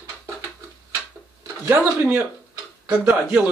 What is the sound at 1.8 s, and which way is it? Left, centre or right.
Speech, right.